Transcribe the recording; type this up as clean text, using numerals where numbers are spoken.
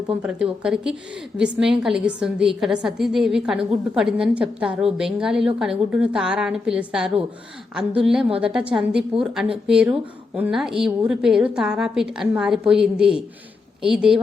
రూపం ప్రతి ఒక్కరికి విస్మయం కలిగిస్తుంది. ఇక్కడ సతీదేవి కనుగుడ్డు పడిందని చెప్తారు. బెంగాలీలో కనుగుడ్డును తార అని పిలుస్తారు. అందులనే మొదట చందీపూర్ అని పేరు ఉన్న ఈ ఊరి పేరు తారాపీఠ్ అని మారిపోయింది. ఈ.